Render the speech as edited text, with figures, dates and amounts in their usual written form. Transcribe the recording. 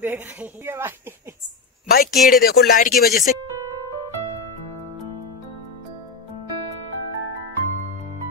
देख रही है भाई। भाई कीड़े देखो लाइट की वजह से।